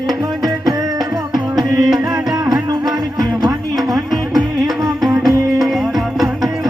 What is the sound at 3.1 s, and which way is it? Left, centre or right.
Music, right.